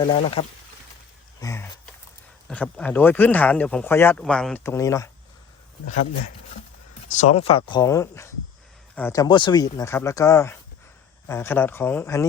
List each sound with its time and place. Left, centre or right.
0.0 s speech: centre
1.4 s a sound: centre
2.5 s speech: centre
7.1 s speech: centre